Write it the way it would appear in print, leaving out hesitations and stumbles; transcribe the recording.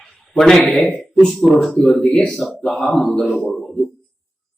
ಕೊನೆಗೆ ಪುಷ್ಪವೃಷ್ಟಿಯೊಂದಿಗೆ ಸಪ್ತಾಹ ಮಂಗಲಗೊಳ್ಳುವುದು.